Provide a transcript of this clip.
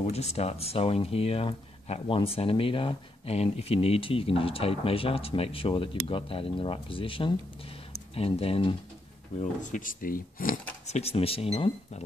We'll just start sewing here at 1 centimetre, and if you need to, you can use a tape measure to make sure that you've got that in the right position. And then we'll switch the machine on. That'll